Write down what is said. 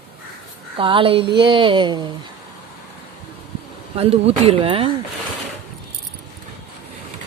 காலையிலேயே வந்து ஊற்றிடுவேன்.